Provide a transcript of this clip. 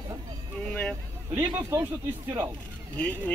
Нет. Либо в том, что ты стирал.